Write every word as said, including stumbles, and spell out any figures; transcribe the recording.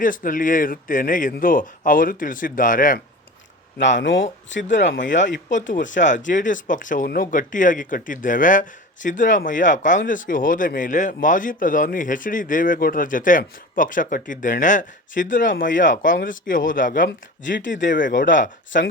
ಎಸ್ನಲ್ಲಿಯೇ ಇರುತ್ತೇನೆ ಎಂದು ಅವರು ತಿಳಿಸಿದ್ದಾರೆ. ನಾನು ಸಿದ್ದರಾಮಯ್ಯ ಇಪ್ಪತ್ತು ವರ್ಷ ಜೆಡಿಎಸ್ ಪಕ್ಷವನ್ನು ಗಟ್ಟಿಯಾಗಿ ಕಟ್ಟಿದ್ದೇವೆ. ಸಿದ್ದರಾಮಯ್ಯ ಕಾಂಗ್ರೆಸ್ಗೆ ಹೋದ ಮೇಲೆ ಮಾಜಿ ಪ್ರಧಾನಿ ಎಚ್ ಡಿ ದೇವೇಗೌಡರ ಜತೆ ಪಕ್ಷ ಕಟ್ಟಿದ್ದೇನೆ. ಸಿದ್ದರಾಮಯ್ಯ ಕಾಂಗ್ರೆಸ್ಗೆ ಹೋದಾಗ ಜಿ ಟಿ ದೇವೇಗೌಡ ಸಂಘ.